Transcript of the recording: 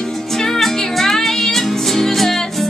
To rock it right up to the